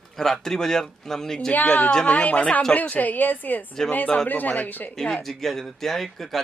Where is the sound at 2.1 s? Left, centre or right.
Left.